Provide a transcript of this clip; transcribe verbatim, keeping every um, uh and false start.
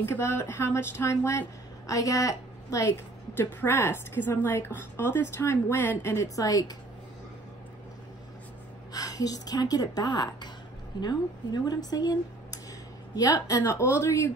About how much time went, I get like depressed because I'm like, oh, all this time went, and it's like, you just can't get it back. You know, you know what I'm saying? Yep. And the older you